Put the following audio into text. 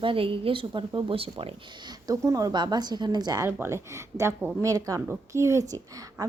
রেগে গিয়ে সোফার উপর বসে পড়ে। তখন ওর বাবা সেখানে যায় আর বলে, দেখো মেয়ের কাণ্ড কী হয়েছে। আমি।